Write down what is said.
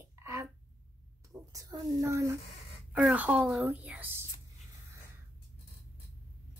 Appletun non or a holo, yes.